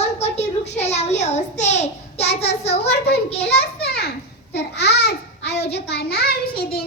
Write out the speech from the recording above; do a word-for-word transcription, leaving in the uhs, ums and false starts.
कोटी वृक्ष लावले असते, त्याचं संवर्धन केलं असतं ना, तर आज आयोजकांना विषय.